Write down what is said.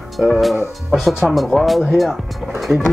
Og så tager man røret her ind.